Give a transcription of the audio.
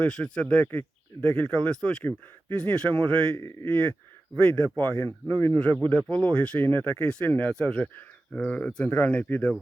Залишиться декілька листочків. Пізніше, може, і вийде пагін. Ну, він вже буде пологіший і не такий сильний, а це вже центральний піде.